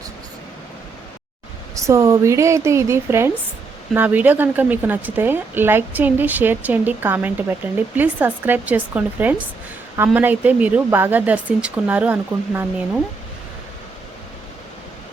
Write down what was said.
So video అయితే ఇది friends. నా వీడియో కనుక మీకు నచ్చితే లైక్ చేయండి, షేర్ చేయండి, కామెంట్ పెట్టండి. ప్లీజ్ సబ్స్క్రైబ్ చేసుకోండి ఫ్రెండ్స్. అమ్మనైతే మీరు బాగా దర్శించుకున్నారు అనుకుంటున్నాను నేను.